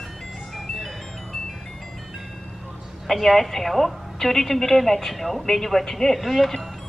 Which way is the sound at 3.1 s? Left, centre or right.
Centre.